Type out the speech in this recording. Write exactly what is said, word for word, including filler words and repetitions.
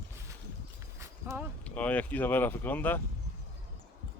O, O, jak Izabela wygląda.